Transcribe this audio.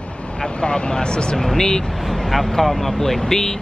I've called my sister Monique. I've called my boy B.